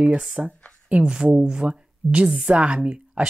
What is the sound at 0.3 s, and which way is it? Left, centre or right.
Speech, right.